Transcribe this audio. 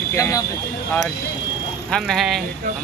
चुके हैं और हम हैं।